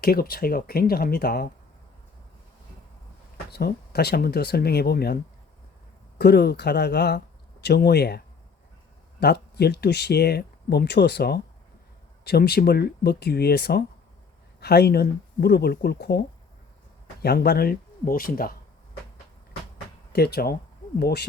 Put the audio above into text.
계급 차이가 굉장합니다. 그래서 다시 한번 더 설명해 보면 걸어가다가 정오에 낮 12시에 멈추어서 점심을 먹기 위해서 하인은 무릎을 꿇고 양반을 모신다. 됐죠?